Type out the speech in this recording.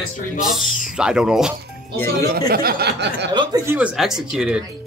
I don't know. I don't think he was executed.